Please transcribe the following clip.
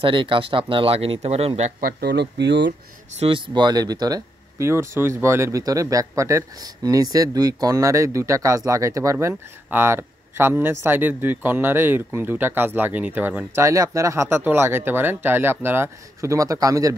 সাইডে এই কাজটা আপনারা লাগিয়ে নিতে পারবেন। ব্যাক পার্টটা হলো পিওর সুইস বয়েলের ভিতরে, পিওর সুইস বয়েলের ভিতরে। ব্যাক পার্টের নিচে দুই কর্নারে দুইটা কাজ লাগাইতে পারবেন, আর সামনের সাইডের দুই কর্নারে এরকম দুইটা কাজ লাগিয়ে নিতে পারবেন। চাইলে আপনারা হাতা তো লাগাইতে পারেন, চাইলে আপনারা শুধুমাত্র কামিজের।